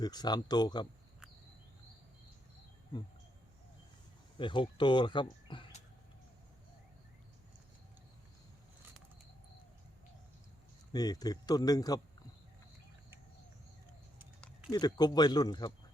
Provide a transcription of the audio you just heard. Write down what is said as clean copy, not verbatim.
ถืกสามตัวครับ ได้หกตัวนะครับ นี่ถืกต้นหนึ่งครับ มีแต่กบวัยรุ่นครับ